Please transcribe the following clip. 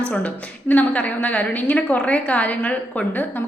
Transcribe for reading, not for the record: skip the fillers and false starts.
ഉണ്ട്. ഇനി നമുക്കറിയാവുന്ന കാര്യമാണ്, ഇങ്ങനെ കുറേ കാര്യങ്ങൾ കൊണ്ട് നമുക്ക്.